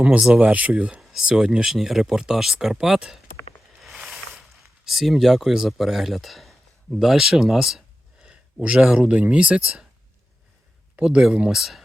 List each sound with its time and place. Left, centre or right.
0.2 s speech: centre
3.8 s a sound: centre
4.9 s speech: centre
11.0 s speech: centre